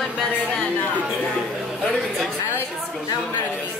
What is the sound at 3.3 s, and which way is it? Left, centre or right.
Chatter, left.